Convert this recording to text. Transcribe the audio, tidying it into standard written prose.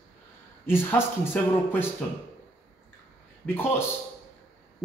Is asking several questions because